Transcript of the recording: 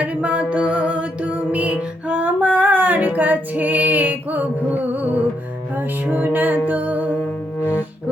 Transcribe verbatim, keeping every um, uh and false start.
মতো তুমি আমার কাছে কভু আসো না তো।